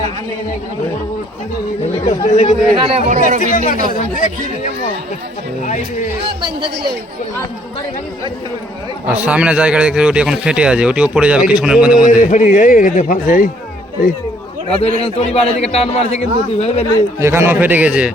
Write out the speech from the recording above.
আর সামনে জায়গাটা দেখতে ওটি এখন ফেটে আছে, ওটিও পড়ে যাবে কিছুক্ষণের মধ্যে মধ্যে। এখানেও ফেটে গেছে।